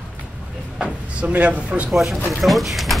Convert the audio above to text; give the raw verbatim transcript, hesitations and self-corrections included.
Somebody have the first question for the coach?